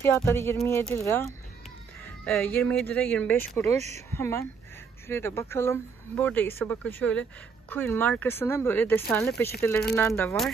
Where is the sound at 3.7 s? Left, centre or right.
Right.